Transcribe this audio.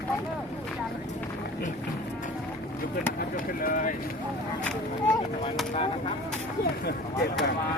ยกขึ้นนะครับยกขึ้นเลย ถวายหลวงตานะครับ เจ็บ